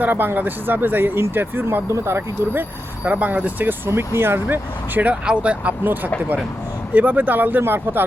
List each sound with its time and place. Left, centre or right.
0.0 s speech: right
3.0 s speech: right
3.8 s speech: right
5.2 s speech: right
5.8 s speech: right